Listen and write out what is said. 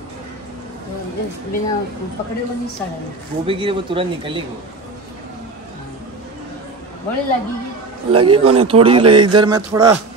तो ये बिना पकड़े वो नहीं सड़ेगा। वो भी गिरे, वो तुरंत निकलेगी। बड़ी लगेगी। लगी को नहीं, थोड़ी लगी इधर में थोड़ा।